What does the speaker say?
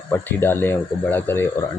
पट्टी डालें, उनको बड़ा करें और।